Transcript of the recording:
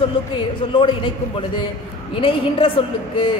சொல்லோடு இணைக்கும் பொழுது இணைகின்ற சொல்லுக்கு.